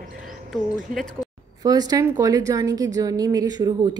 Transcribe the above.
तो let's go. First time college जाने की जर्नी मेरी शुरू होती।